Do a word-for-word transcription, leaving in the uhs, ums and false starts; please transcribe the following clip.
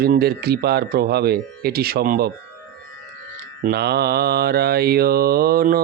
বৃন্দের কৃপার প্রভাবে এটি সম্ভব। নারায়ণ।